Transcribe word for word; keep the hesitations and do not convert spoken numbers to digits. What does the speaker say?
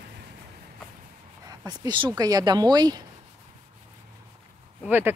Поспешу-ка я домой. В это